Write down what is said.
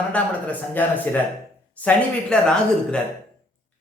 12ஆம் இடத்துல சஞ்சாரம் செய்கிறார். சனி வீட்டில் ராகு இருக்கிறார்.